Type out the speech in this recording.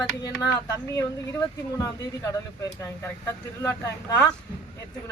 பார்த்தீங்கன்னா தம்பிங்க வந்து 23ஆம் தேதி கடலுக்கு போயிருக்காங்க. கரெக்டாக திருவிழா டைம் தான். நேற்றுக்கு.